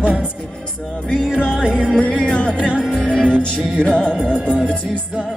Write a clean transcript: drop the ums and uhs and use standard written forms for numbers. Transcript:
Собираем мы отряд, вечера на партизан.